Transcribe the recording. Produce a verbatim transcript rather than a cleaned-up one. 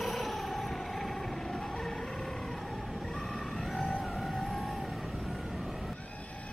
(no speech)